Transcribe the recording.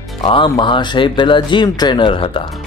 આ મહાશય પહેલા gym trainer હતા.